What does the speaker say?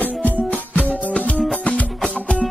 (no speech)